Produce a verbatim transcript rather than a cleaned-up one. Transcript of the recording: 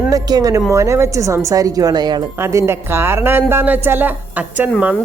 എന്നൊക്കെ അങ്ങനെ മൊന വെച്ച് സംസാരിക്കുവാണ് അയാൾ. അതിന്റെ കാരണം എന്താന്ന് വെച്ചാൽ അച്ഛൻ.